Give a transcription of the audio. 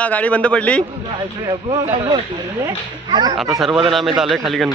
गाडी बंद पडली. आता सर्वजण आम्ही आलोय खाली.